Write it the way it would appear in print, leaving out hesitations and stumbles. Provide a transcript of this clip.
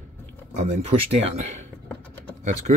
And then push down. That's good.